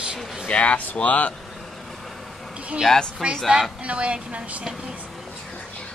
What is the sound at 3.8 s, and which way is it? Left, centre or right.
Speech, right.